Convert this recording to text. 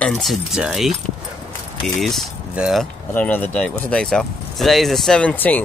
And today is the, I don't know the date. What's the date, Sal? Today is the 17th.